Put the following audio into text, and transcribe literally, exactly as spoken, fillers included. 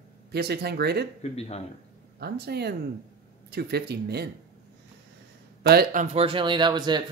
P S A ten graded? Could be higher. I'm saying two fifty min. But unfortunately, that was it.